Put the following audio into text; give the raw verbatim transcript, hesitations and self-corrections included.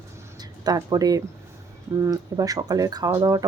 তারপরে এবার সকালের খাওয়া দাওয়াটা।